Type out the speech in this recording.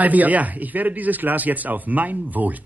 Wir... Ja, ich werde dieses Glas jetzt auf mein Wohl.